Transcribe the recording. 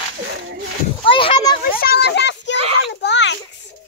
Or how about we show off our skills on the bikes?